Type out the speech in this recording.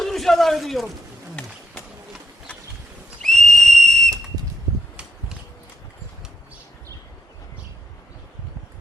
Duruşa davet ediyorum.